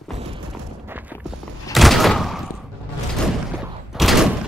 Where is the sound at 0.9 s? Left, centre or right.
Centre.